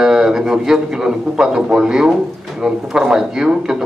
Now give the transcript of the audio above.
Δημιουργία του κοινωνικού παντοπωλείου, του κοινωνικού φαρμακείου και το